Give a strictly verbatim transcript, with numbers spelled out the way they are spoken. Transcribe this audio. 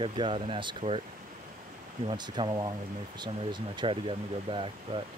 I've got an escort. He wants to come along with me for some reason. I tried to get him to go back, but.